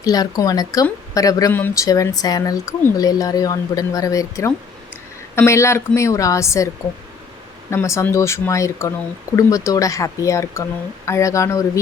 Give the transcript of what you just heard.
எல்லாருக்கும் வணக்கம். பரபிரம்மம் செவன் சேனலுக்கு உங்கள் எல்லாரையும் அன்புடன் வரவேற்கிறோம். நம்ம எல்லாருக்குமே ஒரு ஆசை இருக்கும், நம்ம சந்தோஷமாக இருக்கணும், குடும்பத்தோட ஹாப்பியாக இருக்கணும், அழகான ஒரு.